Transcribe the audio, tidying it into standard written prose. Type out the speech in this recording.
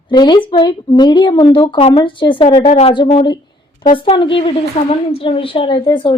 Release పై media ముందు comments చేశారట రాజమౌళి. ప్రస్తుతానికి వీటికి సంబంధించిన విషయాలైతే.